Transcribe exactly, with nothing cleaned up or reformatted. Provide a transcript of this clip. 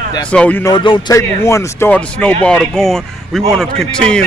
So, you know, it don't take but one to start the snowball to going. We want to continue.